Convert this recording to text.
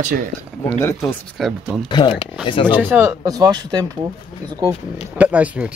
Значи, ако не ударите този subscribe бутон. Е, сега Сега с вашето темпо, за колко минути? 15 минути.